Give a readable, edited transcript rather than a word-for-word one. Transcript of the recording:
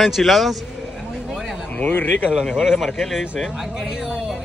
Enchiladas muy ricas, las mejores de Marquelia, dice.